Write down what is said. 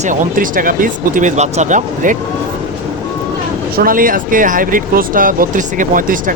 29 টাকা পিস প্রতি পিস বাচ্চার দাম রেট। সোনালি আজকে হাইব্রিড ক্রসটা 32 থেকে 35 টাকা।